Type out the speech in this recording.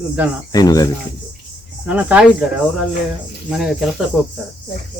ದನ. ಹೈನುಗಾರಿಕೆ. ನನ್ನ ತಾಯಿ ಇದ್ದಾರೆ, ಅವರು ಅಲ್ಲಿ ಮನೆಗೆ ಕೆಲಸಕ್ಕೆ ಹೋಗ್ತಾರೆ.